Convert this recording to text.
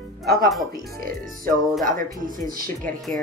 A couple of pieces. So the other pieces should get here.